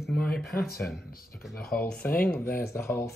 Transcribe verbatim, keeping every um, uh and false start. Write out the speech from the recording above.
My pattern. Let's look at the whole thing. There's the whole